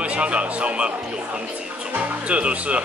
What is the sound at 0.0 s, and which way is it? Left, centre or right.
Speech, right.